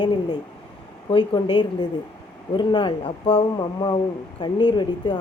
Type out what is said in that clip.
பயனில்லை. போய்க்கொண்டே இருந்தது. ஒரு நாள் அப்பாவும் அம்மாவும் கண்ணீர் வடித்து.